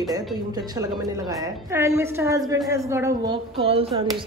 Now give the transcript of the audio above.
है, तो ये मुझे अच्छा लगा, मैंने लगाया है। And Mister husband has got a work call, so I am just